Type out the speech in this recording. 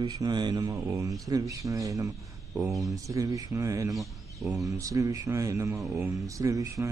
विष्णुवे नमः. ओम श्री विष्णुवे नमः. ओम श्री विष्णुवे नमः. ओम श्री विष्णुवे नमः. ओम श्री विष्णुवे.